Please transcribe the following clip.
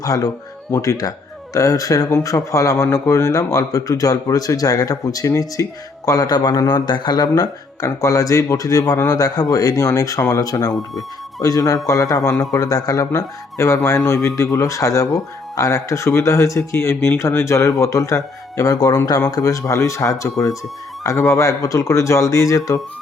ভালো বটিটা। তা সেরকম সব ফল আমান্য করে নিলাম। অল্প একটু জল পড়েছে, ওই জায়গাটা পুছিয়ে নিচ্ছি। কলাটা বানানো আর দেখালাম না, কারণ কলা যেই বটি দিয়ে বানানো দেখাবো এ নিয়ে অনেক সমালোচনা উঠবে, ওই জন্য আর কলাটা আমান্য করে দেখালাম না। এবার মায়ের নৈবেদ্যগুলো সাজাবো। আর একটা সুবিধা হয়েছে কি, এই মিল্টনের জলের বোতলটা এবার গরমটা আমাকে বেশ ভালোই সাহায্য করেছে। আগে বাবা এক বোতল করে জল দিয়ে যেত।